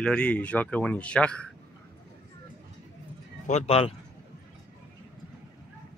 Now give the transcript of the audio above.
Copilăriei joacă unii șah, fotbal.